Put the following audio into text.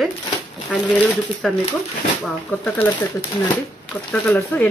And వేరే చూపిస్తాను మీకు. కొత్త కలర్స్ అయితే వచ్చిందండి, కొత్త కలర్స్.